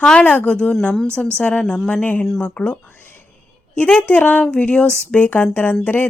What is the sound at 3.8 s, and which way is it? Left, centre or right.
Speech, left.